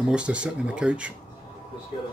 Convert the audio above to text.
Most is sitting on the couch.